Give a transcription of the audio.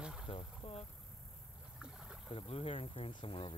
What the fuck? There's a blue heron crane somewhere over.